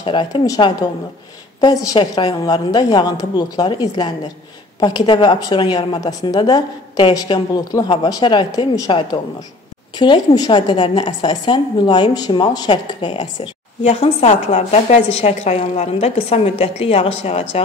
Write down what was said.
Şəraiti müşahidə olunur. Bəzi şərq rayonlarında yağıntı buludları izlənilir. Bakıda və Abşeron yarımadasında da dəyişkən buludlu hava şəraiti müşahidə olunur. Külək müşahidələrinə əsasən mülayim şimal-şərq küləyi əsir. Yaxın saatlarda bəzi şərq rayonlarında qısa müddətli yağış yağacağı.